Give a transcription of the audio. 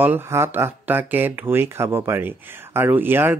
ফল 7-8টাকৈ ধুই খাব পাৰি আৰু ইয়াৰ।